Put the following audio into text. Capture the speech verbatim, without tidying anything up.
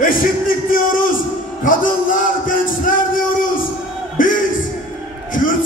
Eşitlik diyoruz, kadınlar, gençler diyoruz. Biz Kürt